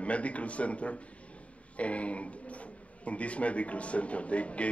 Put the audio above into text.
Medical center, and in this medical center they gave.